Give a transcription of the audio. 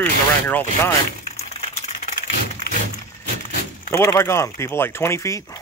Around here all the time. Now what have I gone, people? Like 20 feet?